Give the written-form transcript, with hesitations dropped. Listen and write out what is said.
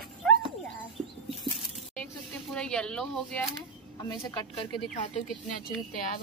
देख सकते हैं पूरा येलो हो गया है। हम इसे कट करके दिखाते हैं कितने अच्छे से तैयार।